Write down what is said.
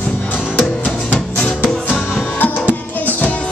A backless dress.